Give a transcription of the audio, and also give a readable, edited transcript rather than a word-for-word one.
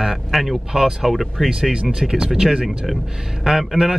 annual pass holder pre-season tickets for Chessington. And then I